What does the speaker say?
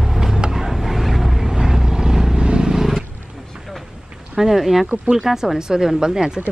होइन, यहाँको पुल कहाँ छ भनेर सोध्यो भने भनिदिइहाल्छ। त्यो।